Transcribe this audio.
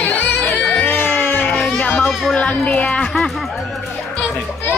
Nggak mau pulang dia.